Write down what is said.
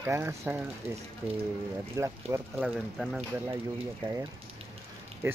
Casa, abrir la puerta, las ventanas, ver la lluvia caer.